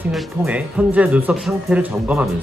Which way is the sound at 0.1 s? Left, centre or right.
Centre.